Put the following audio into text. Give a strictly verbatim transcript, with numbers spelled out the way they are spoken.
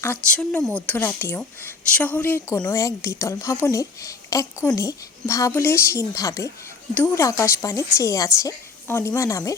আচ্ছন্ন মধ্যরাতেও শহরের কোনো এক দ্বিতল ভবনের এক কোণে ভাবলেশহীনভাবে দূর আকাশপানে চেয়ে আছে অনিমা নামের।